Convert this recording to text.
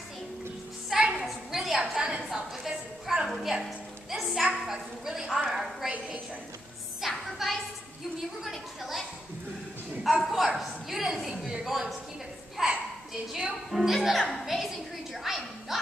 Poseidon has really outdone himself with this incredible gift. This sacrifice will really honor our great patron. Sacrifice? You mean we're going to kill it? Of course. You didn't think we were going to keep it as a pet, did you? This is an amazing creature. I am not